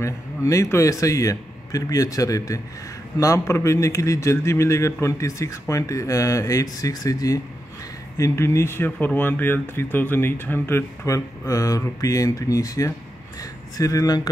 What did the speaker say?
में, नहीं तो ऐसा ही है, फिर भी अच्छा रेट है। नाम पर भेजने के लिए जल्दी मिलेगा, 26.86 है जी। Indonesia for 1 riyal 3812 rupee Indonesia. Sri Lanka.